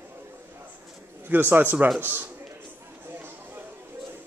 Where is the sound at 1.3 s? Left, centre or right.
Right.